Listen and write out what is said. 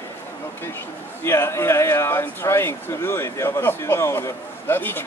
Locations. Yeah. I'm trying to do it, yeah, but you know, each